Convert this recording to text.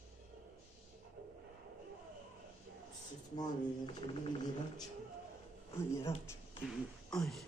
Sırtım ağrıyor ya, kendimi yere atacağım. Ha, yere atacağım. Ay.